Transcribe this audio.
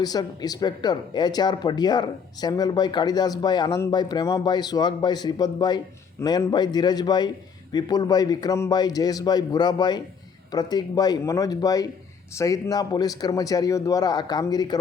Inspector HR Padhiyar, સેમ્યુઅલભાઈ કાળીદાસભાઈ, Anandbhai Premabhai, Suhagbhai શ્રીપદભાઈ, Nayanbhai Dhirajbhai, વિપુલભાઈ વિક્રમભાઈ, જયેશભાઈ ભૂરાભાઈ, પ્રતિકભાઈ મનોજભાઈ સહિતના police કર્મચારીઓ દ્વારા આ કામગીરી.